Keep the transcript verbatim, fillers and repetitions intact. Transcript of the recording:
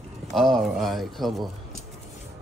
All right, come on.